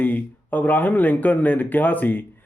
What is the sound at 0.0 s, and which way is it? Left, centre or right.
Speech, left.